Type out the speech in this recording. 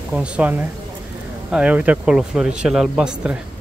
Consoane. A, ia uite acolo floricele albastre.